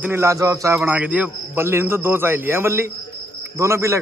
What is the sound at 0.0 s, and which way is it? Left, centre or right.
A man's voice, centre.